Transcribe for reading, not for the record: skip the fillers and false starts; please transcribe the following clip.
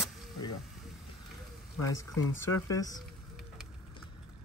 There we go. Nice clean surface.